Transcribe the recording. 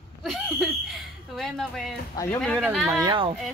Bueno, pues. Yo me hubiera desmayado.